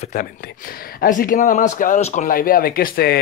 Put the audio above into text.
Perfectamente. Así que nada más, quedaros con la idea de que este